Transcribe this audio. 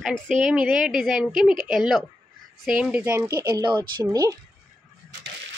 And same ఇదే డిజైన్కి మీకు ఎల్లో, సేమ్ డిజైన్కి ఎల్లో వచ్చింది.